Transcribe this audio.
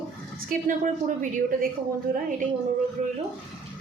Skip না করে পুরো ভিডিওটা দেখো বন্ধুরা, এটাই অনুরোধ রইল।